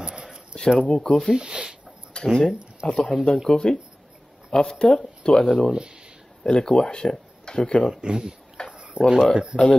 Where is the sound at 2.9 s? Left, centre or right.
Centre.